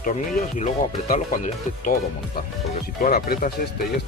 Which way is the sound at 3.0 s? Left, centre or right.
Left.